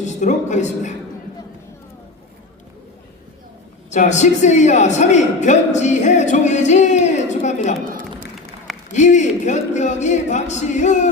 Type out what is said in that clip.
주시도록 하겠습니다. 자, 10세 이하 3위 변지혜 조예진 축하합니다. 2위 변경희 박시은.